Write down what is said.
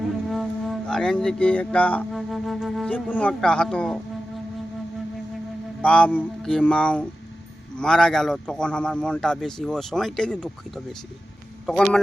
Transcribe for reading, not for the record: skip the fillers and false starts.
ধরেন যে কি একটা যে কোনো একটা হয়তো বাপ কি মাও মারা গেল, তখন আমার মনটা বেশি, ও সময়টাই দুঃখিত বেশি তখন মানে।